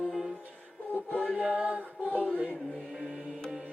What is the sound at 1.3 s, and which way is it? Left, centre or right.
Music, right.